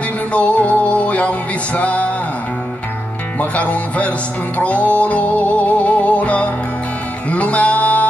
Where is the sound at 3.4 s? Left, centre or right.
Left.